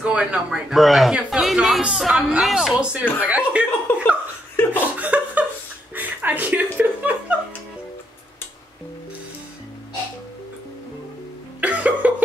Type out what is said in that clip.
Going numb right now. Bruh. I can't feel. No, I'm so serious. Like I can't feel.